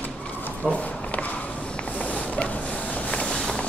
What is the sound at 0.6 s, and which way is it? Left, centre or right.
Walk, left.